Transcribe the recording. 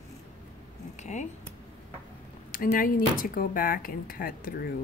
Okay, and now you need to go back and cut through.